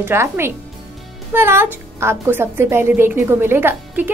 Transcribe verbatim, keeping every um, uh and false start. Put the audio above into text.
Track में। Well आज आपको सबसे पहले देखने को मिलेगा कि।